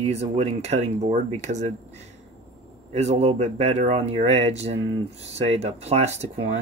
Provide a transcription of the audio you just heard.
Use a wooden cutting board because it is a little bit better on your edge than, say, the plastic one.